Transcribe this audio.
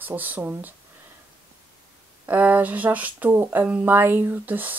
Axel Sund. Já estou a meio da